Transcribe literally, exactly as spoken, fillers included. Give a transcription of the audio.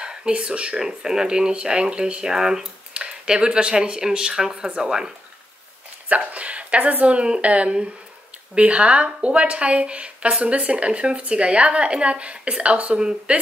nicht so schön finde, den ich eigentlich, ja, der wird wahrscheinlich im Schrank versauern. So, das ist so ein ähm, B H-Oberteil, was so ein bisschen an fünfziger Jahre erinnert, ist auch so ein bisschen